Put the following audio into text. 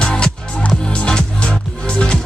(no speech)